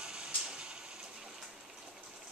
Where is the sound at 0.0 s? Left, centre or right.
Centre.